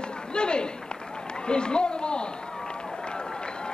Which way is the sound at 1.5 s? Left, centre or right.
Left.